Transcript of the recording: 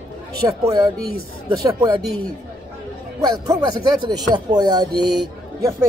Chef Boyardee's, the Chef Boyardee, well, Pro Wrestling's answer to Chef Boyardee, your favorite.